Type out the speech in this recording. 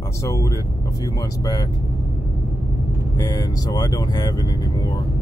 I sold it a few months back, and so I don't have it anymore.